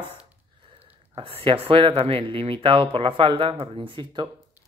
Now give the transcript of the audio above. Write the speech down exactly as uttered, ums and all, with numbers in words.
Hacia afuera también limitado por la falda, insisto.